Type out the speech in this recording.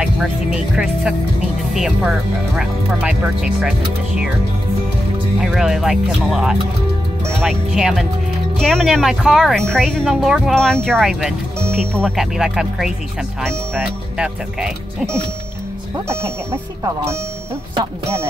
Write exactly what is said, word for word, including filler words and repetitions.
Like MercyMe. Chris took me to see him for, for my birthday present this year. I really liked him a lot. I like jamming, jamming in my car and praising the Lord while I'm driving. People look at me like I'm crazy sometimes, but that's okay. Oop, I can't get my seatbelt on. Oops, something's in it.